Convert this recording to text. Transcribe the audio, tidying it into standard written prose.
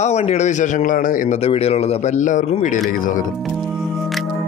ആ വണ്ടിയുടെ വിശേഷങ്ങളാണ് ഇന്നത്തെ വീഡിയോയിലുള്ളത്. അപ്പോൾ എല്ലാവർക്കും വീഡിയോയിലേക്ക് സ്വാഗതം.